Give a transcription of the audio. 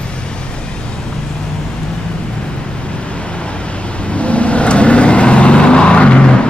(no speech)